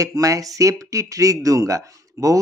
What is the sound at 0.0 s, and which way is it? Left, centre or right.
Speech, right.